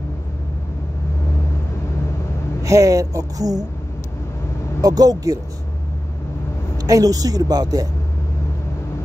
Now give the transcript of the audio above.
had a crew of go-getters. Ain't no secret about that.